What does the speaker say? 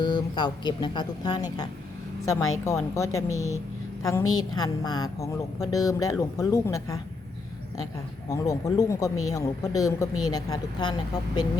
มเก่าเก็บนะคะ ทุกท่านเนี่ยค่ะ สมัยก่อนก็จะมีทั้งมีดหั่นหมากของหลวงพ่อเดิมและหลวงพ่อลุ่งนะคะ ของหลวงพ่อลุ่งก็มีของหลวงพ่อเดิมก็มีนะคะ ทุกท่านนะคะเป็น